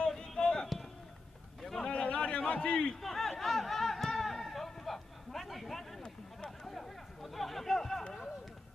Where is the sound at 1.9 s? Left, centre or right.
Left.